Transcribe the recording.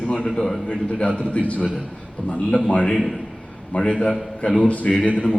കണ്ടിട്ട് കഴിഞ്ഞിട്ട് രാത്രി തിരിച്ചു വരിക. അപ്പം നല്ല മഴയുണ്ട്. മഴയത്ത് ആ കലൂർ സ്റ്റേഡിയത്തിന്.